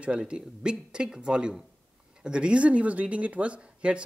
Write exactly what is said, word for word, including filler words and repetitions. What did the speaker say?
Spirituality, big thick volume. And the reason he was reading it was he had